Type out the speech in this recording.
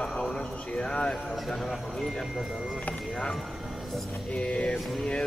A una sociedad, defraudar a la familia, defraudar a una sociedad, miedo.